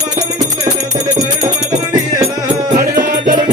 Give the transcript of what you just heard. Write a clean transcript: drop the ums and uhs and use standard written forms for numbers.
పాటలు నువ్వేనా తల్లి, పాడిన పాటలు నీయేనా?